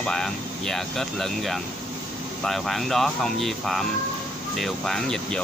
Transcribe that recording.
Bạn và kết luận rằng tài khoản đó không vi phạm điều khoản dịch vụ.